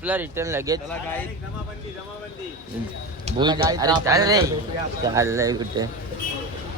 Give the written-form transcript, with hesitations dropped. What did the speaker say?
आपला रिटर्न लगेच. बोल, अरे चाल रे, चाललंय कुठे?